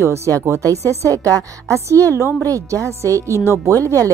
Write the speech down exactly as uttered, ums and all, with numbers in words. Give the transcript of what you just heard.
Se agota y se seca, así el hombre yace y no vuelve a